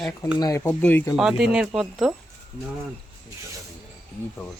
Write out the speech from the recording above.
এখন না, পদ্ম এই কালার। অদিনের পদ্ম। না, কি পাবো?